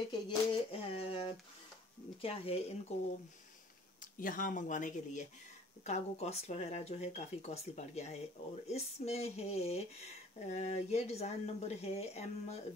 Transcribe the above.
कि ये क्या है, इनको यहाँ मंगवाने के लिए कार्गो कॉस्ट वगैरह जो है काफ़ी कॉस्टली पड़ गया है। और इसमें है ये डिज़ाइन नंबर है M।